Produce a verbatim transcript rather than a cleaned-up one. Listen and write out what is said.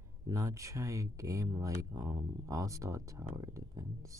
Now try a game like um All-Star Tower Defense.